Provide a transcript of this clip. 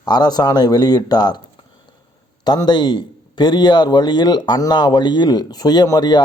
அரசாணை வெளியிட்டார். தந்தை பெரியார் வழியில், அண்ணா வழியில் சுயமரியாதை.